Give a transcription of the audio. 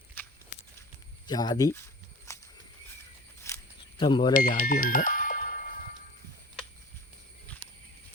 ജാതി ഇഷ്ടം പോലെ ജാതിയുണ്ട്.